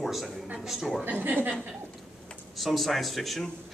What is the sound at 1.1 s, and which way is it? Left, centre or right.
Speech, right.